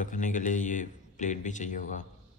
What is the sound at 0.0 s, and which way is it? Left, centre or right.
A man's voice, left.